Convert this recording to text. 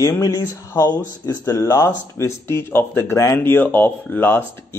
Emily's house is the last vestige of the grandeur of last